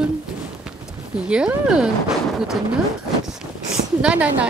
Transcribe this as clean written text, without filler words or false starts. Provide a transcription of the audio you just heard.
Ja, gute Nacht. Nein, nein, nein.